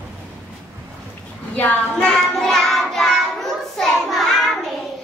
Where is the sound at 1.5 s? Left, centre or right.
Left.